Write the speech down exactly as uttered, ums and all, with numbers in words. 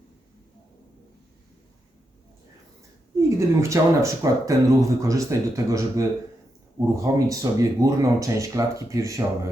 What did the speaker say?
I gdybym chciał na przykład ten ruch wykorzystać do tego, żeby uruchomić sobie górną część klatki piersiowej,